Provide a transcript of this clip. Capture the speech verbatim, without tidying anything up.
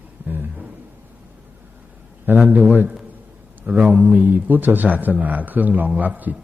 ฉะนั้นเรียกว่า เรามีพุทธศาสนาเครื่องรองรับจิต